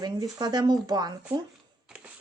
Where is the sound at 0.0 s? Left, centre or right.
Right.